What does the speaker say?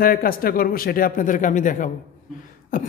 কাজটা করব সেটা আপনাদেরকে আমি দেখাবো।